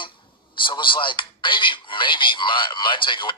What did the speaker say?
So it's like, Maybe my takeaway.